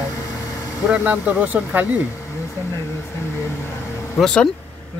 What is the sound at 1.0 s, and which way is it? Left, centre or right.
Speech, centre.